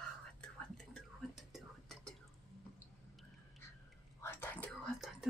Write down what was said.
What to do, what to do, what to do. What to do, what to do.